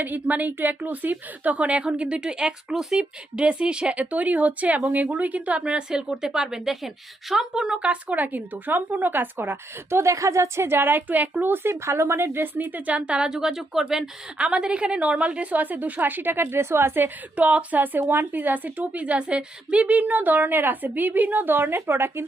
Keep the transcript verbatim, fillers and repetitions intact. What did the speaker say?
ঈদ মানে একটু এক্সক্লুসিভ, তখন এখন কিন্তু একটু এক্সক্লুসিভ ড্রেসই তৈরি হচ্ছে এবং এগুলোই কিন্তু আপনারা সেল করতে পারবেন। দেখেন সম্পূর্ণ কাজ করা, কিন্তু সম্পূর্ণ কাজ করা। তো দেখা যাচ্ছে যারা একটু এক্সক্লুসিভ ভালো মানের ড্রেস নিতে চান তারা যোগাযোগ করবেন। আমাদের এখানে নর্মাল ড্রেসও আছে, দুশো আশি টাকার ড্রেসও আছে, টপস আছে, ওয়ান পিস আছে, টু পিস আছে, বিভিন্ন ধরনের আছে, বিভিন্ন ধরনের প্রোডাক্ট কিন্তু।